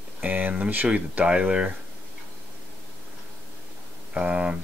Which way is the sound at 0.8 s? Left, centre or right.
Right.